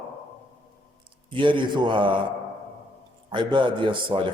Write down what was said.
Yerithuha ibadiyes.